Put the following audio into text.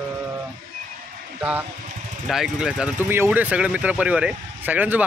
10. 10 एक विकले. आता तुम्ही एवढे सगळे मित्रपरिवार आहे, सगळ्यांचं.